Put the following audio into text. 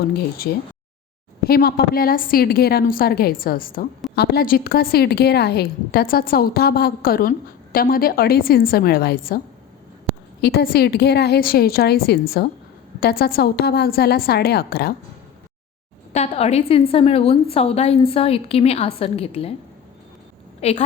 घ्यायची आहे. हे माप आपल्याला सीट घेरानुसार घ्यायचं असतं. आपला जितका सीट घेर आहे त्याचा चौथा भाग करून त्यामध्ये 2.5 इंच मिळवायचं. इथं सीट घेर आहे 46 इंच, त्याचा चौथा भाग झाला 11.5. त्यात 2.5 इंच मिळवून 14 इंच इतकी मी आसन घेतलं आहे. एखाद्या.